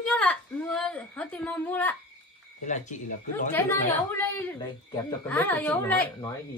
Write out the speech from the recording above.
Thế là chị là cứ nói từ lúc này đây kẹp cho cái mic của chị nói gì.